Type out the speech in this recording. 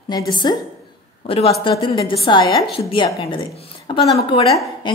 നജസ് ഒരു വസ്ത്രത്തിൽ നജസായാൽ ശുദ്ധിയാക്കേണ്ടത്. അപ്പോൾ നമുക്കിവിടെ